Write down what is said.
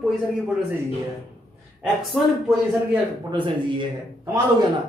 Position की potential ये है, x1 position की पोटेंशियल ये है। कमाल हो गया ना।